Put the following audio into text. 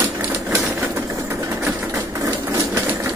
(no speech)